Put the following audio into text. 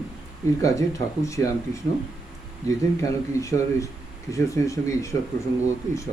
এর কাছে ঠাকুর শ্রীরামকৃষ্ণ যেতেন, কেন কি ঈশ্বরের কেশব সেনের সঙ্গে ঈশ্বর প্রসঙ্গ হতো, ঈশ্বর।